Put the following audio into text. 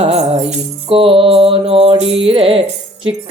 ಇಕ್ಕೋ ನೋಡಿರೆ ಚಿಕ್ಕ.